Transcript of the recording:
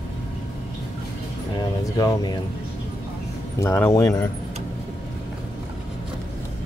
Yeah, let's go, man. Not a winner.